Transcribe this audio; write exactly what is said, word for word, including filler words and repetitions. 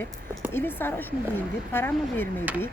Evi sarhoş mu geldi, para mı vermedi?